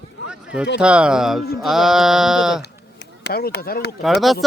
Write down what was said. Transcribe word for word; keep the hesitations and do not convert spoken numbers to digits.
좋다. 아, 잘하고 있다, 잘하고 있다. 잘 봤어.